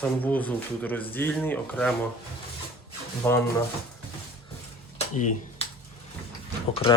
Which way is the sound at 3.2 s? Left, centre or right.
Centre.